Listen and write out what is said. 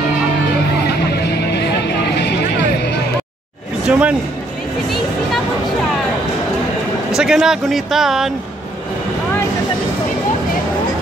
Video man. Lazy na po siya. Isa ka na, gunitan. Ay, katamis ko.